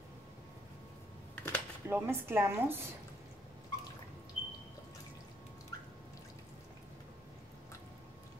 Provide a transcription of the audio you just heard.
Lo mezclamos.